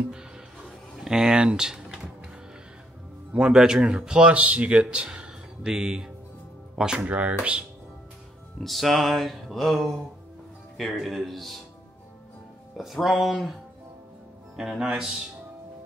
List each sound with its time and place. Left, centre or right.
0.9 s speech: centre
3.3 s speech: centre
8.6 s speech: centre
12.7 s speech: centre
14.6 s speech: centre